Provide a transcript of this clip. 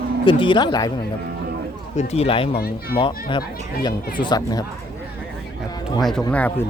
พื้นที่หลายๆเหมือนกันครับ พื้นที่หลายหม่องเหมาะนะครับเลี้ยงปศุสัตว์นะครับ ครับทุ่งไร่ทุ่งนาพื้น